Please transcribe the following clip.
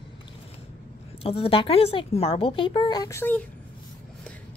Although the background is like marble paper, actually.